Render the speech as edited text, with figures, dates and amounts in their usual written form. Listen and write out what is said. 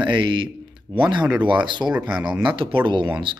A 100 watt solar panel, not the portable ones.